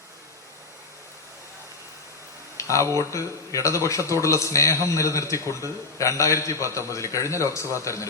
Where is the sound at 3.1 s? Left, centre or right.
Left.